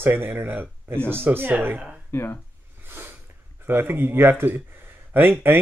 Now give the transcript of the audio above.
Say on the internet. It's just so silly. Yeah. So I think you have to. I think.